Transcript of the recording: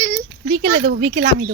বিকেলে দেবো, বিকেলে আমি দেবো।